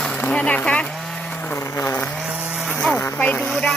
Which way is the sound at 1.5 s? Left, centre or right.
Left.